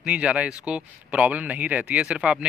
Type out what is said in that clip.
इतनी ज़्यादा इसको प्रॉब्लम नहीं रहती है। सिर्फ आपने